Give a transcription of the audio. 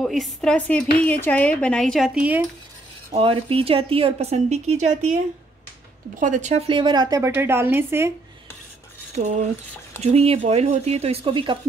तो इस तरह से भी ये चाय बनाई जाती है और पी जाती है और पसंद भी की जाती है। तो बहुत अच्छा फ्लेवर आता है बटर डालने से। तो जो ही ये बॉईल होती है तो इसको भी कप